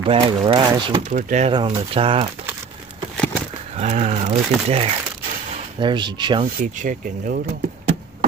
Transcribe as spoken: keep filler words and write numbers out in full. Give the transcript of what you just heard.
Bag of rice, we put that on the top. Wow, look at that. There's a chunky chicken noodle.